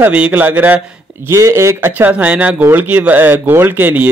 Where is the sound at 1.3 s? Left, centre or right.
Right.